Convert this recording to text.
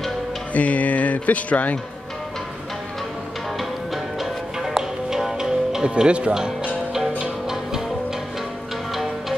And fish drying. If it is drying.